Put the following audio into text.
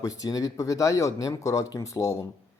Постійно відповідає одним коротким словом.